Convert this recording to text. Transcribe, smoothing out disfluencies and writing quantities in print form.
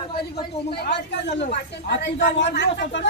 करतो. मग आज काय झालं? आज तुझा वाढदिवस होता ना.